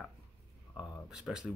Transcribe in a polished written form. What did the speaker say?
Especially.